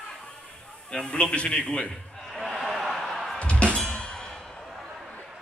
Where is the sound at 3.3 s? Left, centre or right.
Left.